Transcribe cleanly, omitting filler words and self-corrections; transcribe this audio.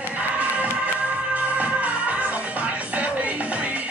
Somebody set me free.